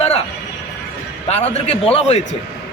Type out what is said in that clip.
তাদেরকে বলা হয়েছে।